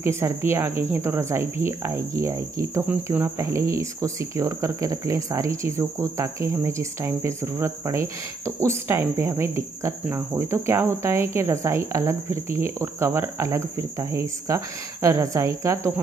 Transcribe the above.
कि सर्दी आ गई है तो रज़ाई भी आएगी, तो हम क्यों ना पहले ही इसको सिक्योर करके रख लें सारी चीज़ों को, ताकि हमें जिस टाइम पे ज़रूरत पड़े तो उस टाइम पे हमें दिक्कत ना हो। तो क्या होता है कि रज़ाई अलग फिरती है और कवर अलग फिरता है इसका रज़ाई का। तो।